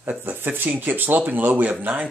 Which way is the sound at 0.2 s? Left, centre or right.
Right.